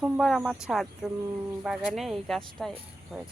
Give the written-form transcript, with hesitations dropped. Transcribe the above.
প্রথমবার আমার ছাদ বাগানে এই গাছটা হয়েছে।